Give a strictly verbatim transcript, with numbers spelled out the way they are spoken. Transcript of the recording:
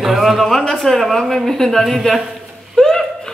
È una domanda seria, ma a me mi viene da ridere.